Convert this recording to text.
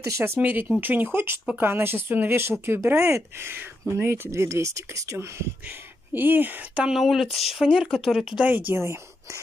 Это сейчас мерить ничего не хочет пока. Она сейчас все на вешалке убирает. Вон, видите, 2200 костюм. И там на улице шифонер, который туда и делай.